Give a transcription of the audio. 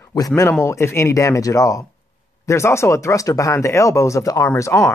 with minimal, if any, damage at all. There's also a thruster behind the elbows of the armor's arm.